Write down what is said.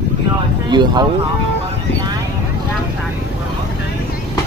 Dưa hấu.